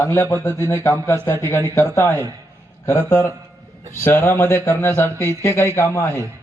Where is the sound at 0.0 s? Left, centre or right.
Left.